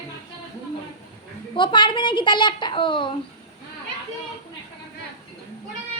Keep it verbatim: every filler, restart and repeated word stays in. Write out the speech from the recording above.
ও পারবে নাকি তাহলে একটা? ও।